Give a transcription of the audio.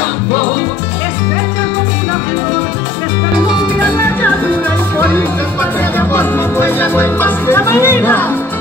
Es bella como una flor, desde el monte a la llanura, y por ella patria de amor como ella no hay más que una.